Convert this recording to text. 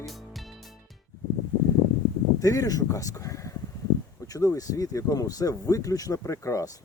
Ти віриш у казку? У чудовий світ, в якому все виключно прекрасно.